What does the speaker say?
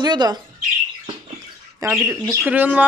Da. Yani bu kırığın var.